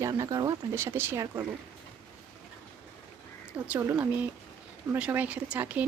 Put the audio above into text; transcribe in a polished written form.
রান্না করবো আপনাদের সাথে শেয়ার করব। তো চলুন আমরা সবাই একসাথে চা খেয়ে।